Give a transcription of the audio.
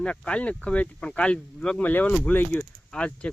કાલને ખબર હતી, પણ કાલ બ્લોગમાં લેવાનું ભૂલાઈ ગયું. આજ છે.